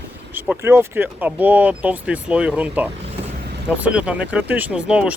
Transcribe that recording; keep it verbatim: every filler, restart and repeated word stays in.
шпакльовки або товстий слой ґрунта. Абсолютно не критично, знову ж.